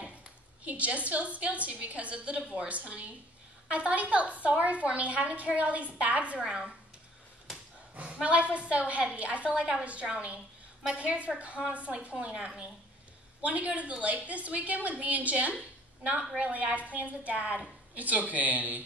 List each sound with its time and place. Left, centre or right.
0.7 s a woman's voice: right
6.4 s speech: centre
7.9 s a woman's voice: right
13.4 s a woman's voice: right